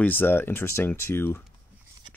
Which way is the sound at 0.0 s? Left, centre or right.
Left.